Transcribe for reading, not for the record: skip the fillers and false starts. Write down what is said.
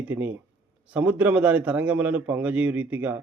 సముద్రము దాని తరంగములను పొంగజేయు రీతిగా.